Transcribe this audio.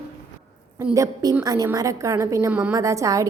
എന്റെ അപ്പിയും അനിയന്മാരൊക്കെയാണ്. പിന്നെ മമ്മ അതാ ചായ.